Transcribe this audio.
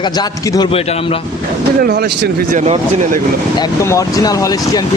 জাত কি ধরবো এটার আমরা? Original Holstein Friesian, original এগুলো। একদম অরিজিনাল হলস্টেইন।